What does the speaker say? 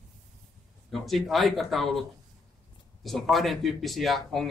No, sitten aikataulut. Tässä on kahden tyyppisiä ongelmia.